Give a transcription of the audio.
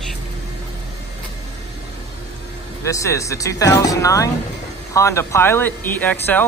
This is the 2009 Honda Pilot EXL.